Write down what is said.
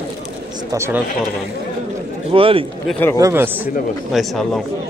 16400. بوالي بخير. لاباس. لاباس. الله يسهل لهم.